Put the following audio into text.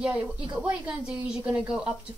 Yeah, what you're going to do is you're going to go up to